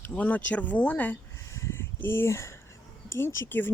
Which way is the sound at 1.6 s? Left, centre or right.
Left.